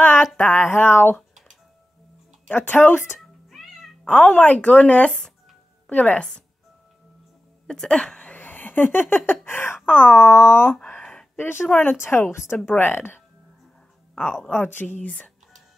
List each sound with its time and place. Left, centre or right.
0.4 s speech: left
2.5 s speech: left
3.2 s cat: centre
4.1 s a woman's voice: centre
7.6 s a sound: centre
8.4 s a sound: left
9.8 s speech: left
10.9 s a sound: centre
11.3 s speech: left
12.7 s speech: left
14.5 s a woman's voice: left